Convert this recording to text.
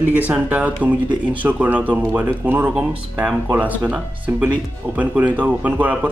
অ্যাপ্লিকেশানটা তুমি যদি ইনস্টল করে নাও, তোর মোবাইলে কোনো রকম স্প্যাম কল আসবে না। সিম্পলি ওপেন করে নিতে হবে। ওপেন করার পর